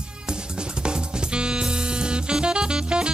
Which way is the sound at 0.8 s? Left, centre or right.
Centre.